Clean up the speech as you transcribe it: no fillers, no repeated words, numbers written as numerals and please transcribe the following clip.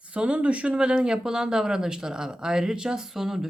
Sonu düşünmeden yapılan davranışlar, ayrıca sonu.